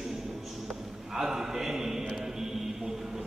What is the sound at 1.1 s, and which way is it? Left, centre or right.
Speech, centre.